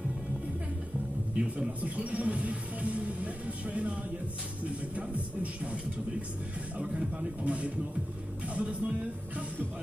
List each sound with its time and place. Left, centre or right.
1.3 s speech: right
6.8 s speech: right
7.2 s speech: right